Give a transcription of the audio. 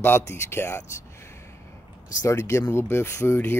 About these cats. I started giving them a little bit of food here.